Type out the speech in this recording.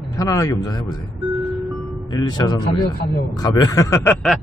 편안하게 운전해보세요. 1, 2차선. 가벼워, 가벼워. 가벼워.